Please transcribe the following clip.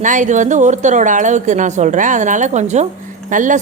நான் இது வந்து ஒருத்தரோட அளவுக்கு நான் சொல்கிறேன். அதனால் கொஞ்சம் நல்லா.